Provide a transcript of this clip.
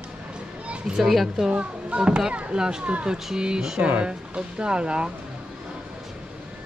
I co, jak to oddalasz, to ci się No tak. oddala.